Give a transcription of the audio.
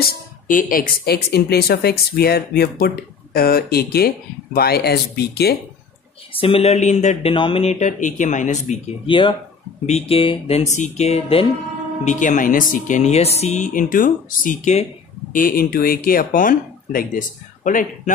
AX, x in place of x we have put AK, y as BK. Similarly in the denominator AK minus BK. Here BK, then CK, then BK minus CK, and here C into CK, A into AK upon, like this. Alright, now.